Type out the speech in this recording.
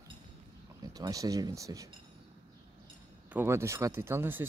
Então às 6h26. Pô, agora das 4 e tal, não sei.